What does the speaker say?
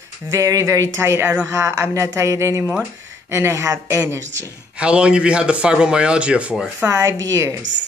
Very, very tired. I'm not tired anymore, and I have energy. How long have you had the fibromyalgia for? 5 years.